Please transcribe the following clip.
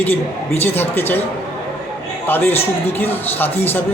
বেঁচে থাকতে চাই, তাদের সুখ দুঃখের সাথী হিসাবে।